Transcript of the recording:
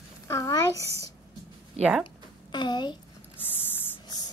I. Yeah. A. S.